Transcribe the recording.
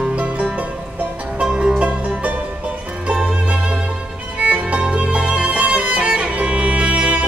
(no speech)